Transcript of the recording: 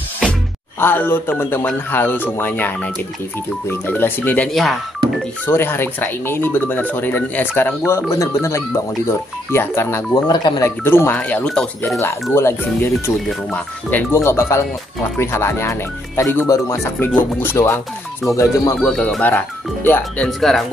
Halo teman-teman, halo semuanya. Nah, jadi di video gue nggak jelas ini dan ya di sore hari yang cerah ini benar-benar sore dan ya sekarang gue bener-bener lagi bangun tidur. Ya karena gue ngerekam lagi di rumah, ya lu tahu sendiri lah, gue lagi sendiri cuy di rumah. Dan gue nggak bakal ngelakuin hal aneh-aneh. Tadi gue baru masak mie 2 bungkus doang. Semoga aja mak gue gak marah. Ya dan sekarang.